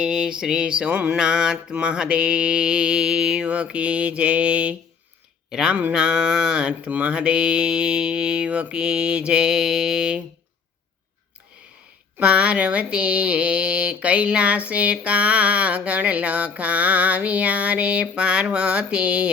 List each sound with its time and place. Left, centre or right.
0.0 s mantra: centre
0.9 s a sound: right
1.1 s speech: centre
5.5 s speech: centre
5.9 s mantra: centre
12.2 s speech: right